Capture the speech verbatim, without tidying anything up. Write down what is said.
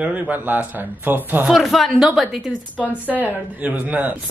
We only went last time for fun. For fun. No, but it was sponsored. It was not.